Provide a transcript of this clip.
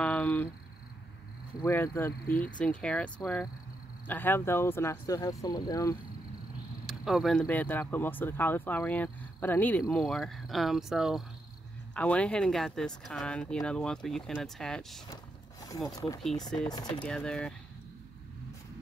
Where the beets and carrots were. I have those, and I still have some of them over in the bed that I put most of the cauliflower in, but I needed more. So I went ahead and got this kind, you know, the ones where you can attach multiple pieces together.